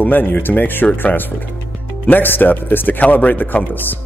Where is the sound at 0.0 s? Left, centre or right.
Left.